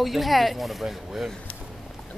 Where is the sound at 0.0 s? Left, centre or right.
Centre.